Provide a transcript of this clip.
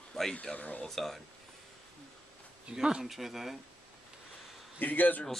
I eat down there all the time. Do you guys want to try that? If you guys are